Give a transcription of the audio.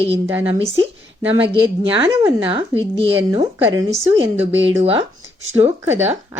ನಮಿಸಿ ನಮಗೆ ಜ್ಞಾನವನ್ನ ವಿದ್ಯೆಯನ್ನು ಕರುಣಿಸು ಎಂದು ಬೇಡುವ ಶ್ಲೋಕದ.